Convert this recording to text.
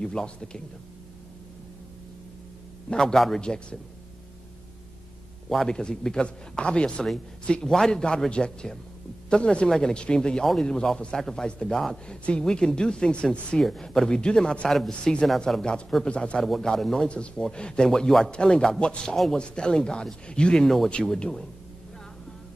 You've lost the kingdom. Now God rejects him. Why? Because obviously, see, why did God reject him? Doesn't that seem like an extreme thing? All he did was offer sacrifice to God. See, we can do things sincere, but if we do them outside of the season, outside of God's purpose, outside of what God anoints us for, then what you are telling God, what Saul was telling God is, you didn't know what you were doing.